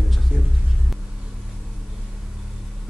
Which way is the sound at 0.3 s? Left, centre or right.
Centre.